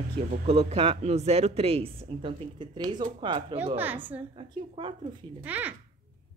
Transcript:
Aqui, eu vou colocar no 03. Então, tem que ter 3 ou 4 agora. Eu passo. Aqui o 4, filha. Ah!